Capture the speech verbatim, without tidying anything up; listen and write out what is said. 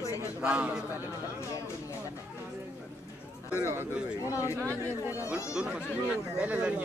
हाँ।